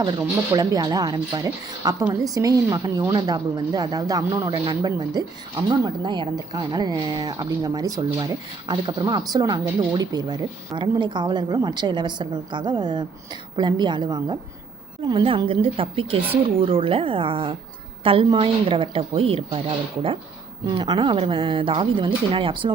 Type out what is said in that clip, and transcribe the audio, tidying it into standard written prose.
அவர் ரொம்ப புலம்பி அழ ஆரம்பிப்பார். அப்போ வந்து சிமேயின் மகன் யோனதாபு வந்து, அதாவது அம்னோனோட நண்பன் வந்து, அம்னோன் மட்டும்தான் இறந்துருக்கான் அதனால் அப்படிங்கிற மாதிரி சொல்லுவார். அதுக்கப்புறமா அப்சலோம் அங்கேருந்து ஓடி போயிடுவார். அரண்மனை காவலர்களும் மற்ற இளவரசர்களுக்காக புலம்பி அழுவாங்க. வந்து அங்கேருந்து தப்பி கெசூர் ஊரில் தல்மாயங்கிறவர்கிட்ட போய் இருப்பார் அவர் கூட. ஆனால் அவர் தாவீது வந்து பின்னாடி அப்சலோம்.